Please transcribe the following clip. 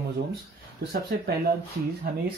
Chromosomes. तो सबसे पहला चीज हमें इस